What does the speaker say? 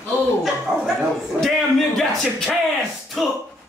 Oh. Damn near got your cash took.